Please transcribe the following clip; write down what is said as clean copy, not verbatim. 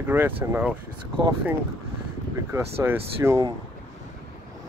Cigarette, and now she's coughing because I assume.